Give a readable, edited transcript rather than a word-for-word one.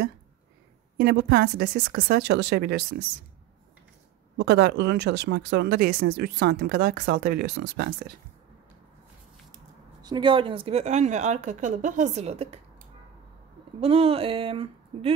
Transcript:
Yine bu pensi de siz kısa çalışabilirsiniz. Bu kadar uzun çalışmak zorunda değilsiniz. 3 santim kadar kısaltabiliyorsunuz pensleri. Şimdi gördüğünüz gibi ön ve arka kalıbı hazırladık. Bunu düz